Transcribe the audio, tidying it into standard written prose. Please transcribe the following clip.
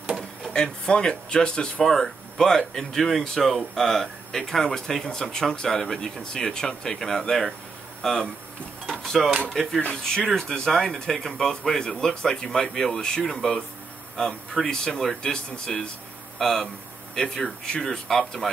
And flung it just as far, but in doing so, it kind of was taking some chunks out of it. You can see a chunk taken out there. So if your shooter's designed to take them both ways, it looks like you might be able to shoot them both pretty similar distances if your shooter's optimized.